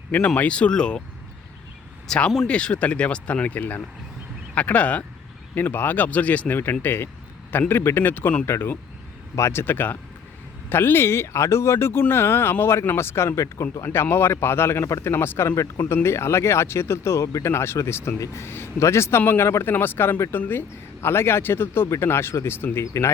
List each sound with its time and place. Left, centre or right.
0.3 s speech: centre
2.0 s speech: centre; by 23.1 s left